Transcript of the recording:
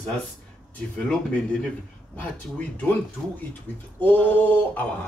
Us development and everything, but we don't do it with all our.